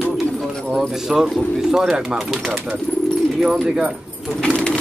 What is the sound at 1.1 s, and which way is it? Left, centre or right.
Speech, centre.